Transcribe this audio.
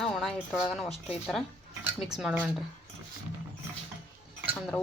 ಒಣ ಹಿಟ್ಟೊಳಗನ ಅಷ್ಟು ಈ ಥರ ಮಿಕ್ಸ್ ಮಾಡೋಣ್ರಿ. ಅಂದ್ರೆ.